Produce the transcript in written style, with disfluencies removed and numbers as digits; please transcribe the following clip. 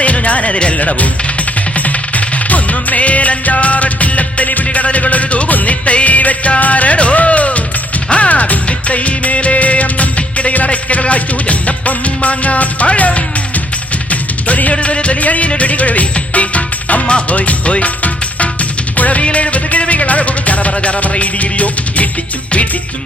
ഞാനെതിരല്ലടവും. ഒന്നും മേലഞ്ചാറട്ടില്ലത്തലി പിടികടലുകൾ ഒരു തൂകുന്നിത്തൈ വെച്ചാരടോ. ആ കുന്നിത്തൈ മേലെ അന്നന്തിക്കിടയിൽ അടയ്ക്കകൾ കായ്ച്ചു ചെന്നപ്പം മാങ്ങാപ്പഴം. തൊലിയൊരു തൊലി തൊലിയടിയിലൊടി കുഴവി അമ്മ ഹോയ് ഹോയ്. കുഴവിയിൽ 70 കിഴവികൾ അഴകൊടു ചറപറ ചറപറ ഇടിയിടിയോ. ഇടിച്ചും പിടിച്ചും.